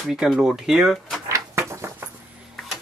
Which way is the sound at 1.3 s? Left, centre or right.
Right.